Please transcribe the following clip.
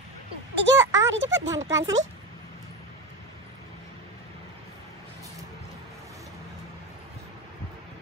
Did you put behind the plants, honey?